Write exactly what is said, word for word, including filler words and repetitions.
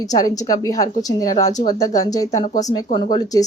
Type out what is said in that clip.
విచారించగా బీహార్కు చెందిన రాజు వద్ద గంజాయి తన కోసమే కొనుగోలు చేసి.